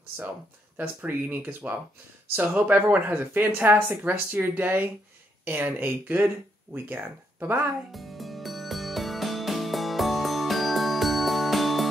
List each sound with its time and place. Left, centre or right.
0.7 s speech: right
2.5 s speech: right
7.9 s music: centre